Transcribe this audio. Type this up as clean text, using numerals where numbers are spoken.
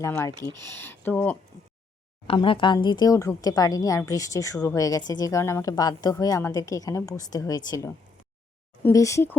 আর কি। তো আমরা কান্দিতেও ঢুকতে পারিনি, আর বৃষ্টি শুরু হয়ে গেছে, যে কারণে আমাকে বাধ্য হয়ে আমাদেরকে এখানে বসতে হয়েছিল। বেশি।